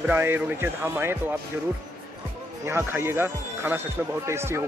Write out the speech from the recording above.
आए, रुणिचे धाम आए तो आप ज़रूर यहाँ खाइएगा, खाना सच में बहुत टेस्टी होगा।